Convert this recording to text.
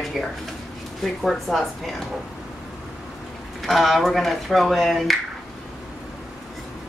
Here, 3-quart saucepan. We're going to throw in